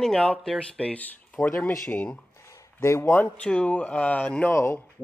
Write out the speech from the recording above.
Out their space for their machine. They want to know.